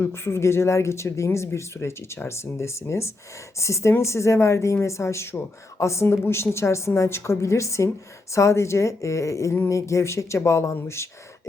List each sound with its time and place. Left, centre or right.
0.0 s a woman's voice: left